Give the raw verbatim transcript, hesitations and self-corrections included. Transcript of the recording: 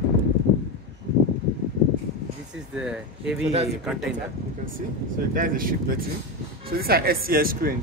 This is the heavy So that's the container. You can see. So that's the ship berthing. So these are S C S cranes.